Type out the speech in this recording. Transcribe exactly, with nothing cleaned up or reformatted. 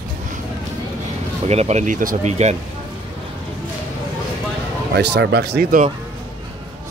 Maganda pa rin dito sa Vigan. May Starbucks dito.